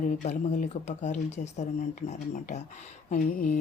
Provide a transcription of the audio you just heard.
బలము కలిగి గొప్ప కార్యాలు చేస్తారని అంటున్నారన్నమాట. ఈ.